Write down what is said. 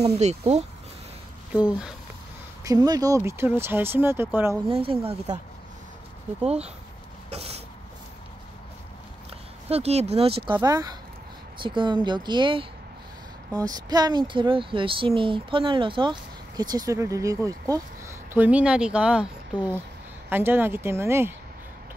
감도 있고 또 빗물도 밑으로 잘 스며들 거라고는 생각이다. 그리고 흙이 무너질까봐 지금 여기에 스페어민트를 열심히 퍼날라서 개체수를 늘리고 있고, 돌미나리가 또 안전하기 때문에.